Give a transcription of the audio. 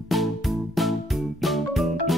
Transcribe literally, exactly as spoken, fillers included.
(no speech)